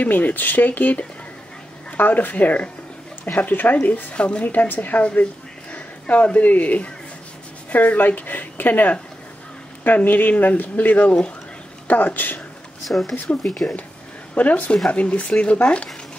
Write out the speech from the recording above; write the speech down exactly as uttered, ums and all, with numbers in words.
Minutes, shake it out of hair. I have to try this. How many times I have it, uh, the hair like kinda uh, needing a little touch. So this will be good. What else we have in this little bag?